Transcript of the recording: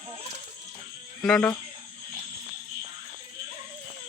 ഉണ്ടോ?